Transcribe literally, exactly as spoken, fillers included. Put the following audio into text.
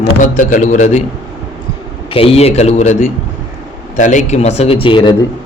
முகத்தை கழுவுறது, கையை கழுவுறது, தலைக்கு மசகு செய்கிறது.